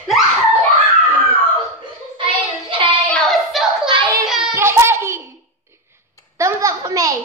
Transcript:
I escaped. That was so close. I escaped. Thumbs up for me.